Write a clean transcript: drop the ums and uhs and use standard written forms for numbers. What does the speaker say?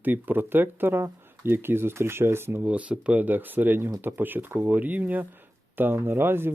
Тип протектора, який зустрічається на велосипедах середнього та початкового рівня, та наразі.